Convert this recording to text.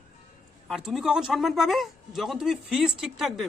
আর তুমি কখন সম্মান পাবে? যখন তুমি ফিস ঠিকঠাক দেবে।